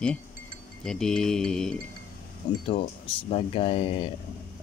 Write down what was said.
Jadi untuk sebagai